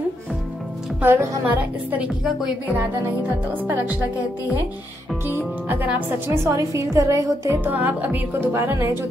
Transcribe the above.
और हमारा इस तरीके का कोई भी इरादा नहीं था। तो उस पर अक्षरा कहती है कि अगर आप सच में सॉरी फील कर रहे होते तो आप अबीर को दोबारा नए जूते।